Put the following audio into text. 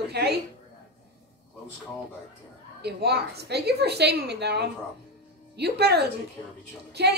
Okay? Close call back there. It was. Thank you for saving me, though. No problem. You better take care of each other. Can't.